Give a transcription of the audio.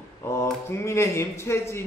국민의힘 최진.